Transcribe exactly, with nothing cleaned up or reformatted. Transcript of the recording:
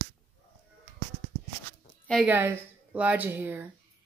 Hey guys, Elijah here.